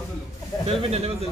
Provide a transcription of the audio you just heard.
Selfie নেন।